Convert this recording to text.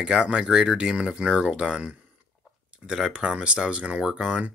I got my Greater Demon of Nurgle done that I promised I was going to work on.